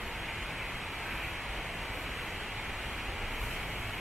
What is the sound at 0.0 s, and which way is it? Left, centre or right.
Vehicle, centre.